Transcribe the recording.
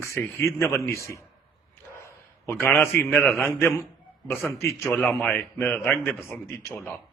شہید نے بنھی سی۔ اوہ گانا سی، "میرا رنگ دے بسنتی چولا مائے، میرا رنگ دے بسنتی چولا۔"